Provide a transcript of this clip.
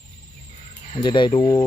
มันจะได้ดู